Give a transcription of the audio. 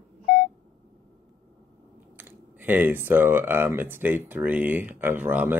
Hey, so it's day 3 of Ramadan.